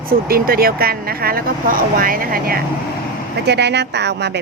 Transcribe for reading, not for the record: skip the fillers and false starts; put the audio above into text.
สูตรดินตัวเดียวกันนะคะ แล้วก็เพาะเอาไว้นะคะเนี่ย ก็จะได้หน้าตาออกมาแบบ